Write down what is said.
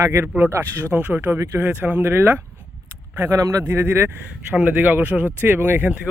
আগের প্লট 80% ওইটাও বিক্রি হয়েছে আলহামদুলিল্লাহ। এখন আমরা ধীরে ধীরে সামনের দিকে অগ্রসর হচ্ছি এবং এখান থেকে।